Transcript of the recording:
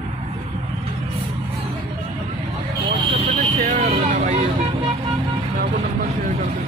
WhatsApp पे ना share कर देना भाई ये वीडियो, मैं आपको नंबर शेयर कर देता।